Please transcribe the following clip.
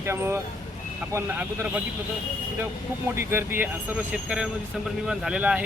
त्यामुळं आपण अगोदर बघितलं तर तिथं खूप मोठी गर्दी आहे आणि सर्व शेतकऱ्यांमध्ये संभ्रम निर्माण झालेला आहे.